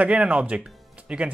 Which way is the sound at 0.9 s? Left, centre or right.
Right.